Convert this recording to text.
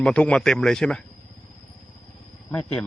บรรทุกมาเต็มเลยใช่ไหม ไม่เต็ม